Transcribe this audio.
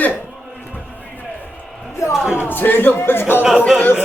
Senin yapacağın ortaya.